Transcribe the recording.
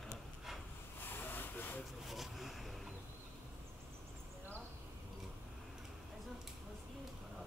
Ja. Also, was ich.